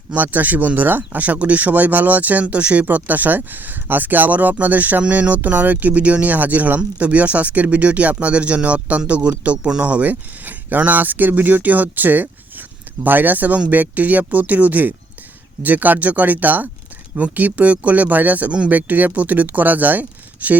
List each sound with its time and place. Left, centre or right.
0.1 s speech: right